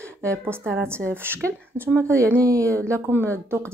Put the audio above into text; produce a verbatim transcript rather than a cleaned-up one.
بوسترات في الشكل. نتوما يعني لكم الذوق.